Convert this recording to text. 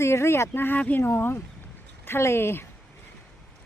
ซีเรียสนะคะพี่น้อง ทะเล